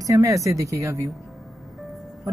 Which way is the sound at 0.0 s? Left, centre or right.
Right.